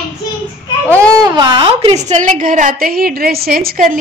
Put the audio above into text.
ओ वाह, क्रिस्टल ने घर आते ही ड्रेस चेंज कर।